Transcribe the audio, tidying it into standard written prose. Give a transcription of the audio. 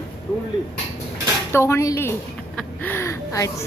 तोंडली. तोंडली, अच्छा.